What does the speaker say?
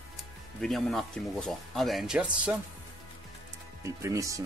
Vediamo un attimo cos'ho. Avengers, il primissimo.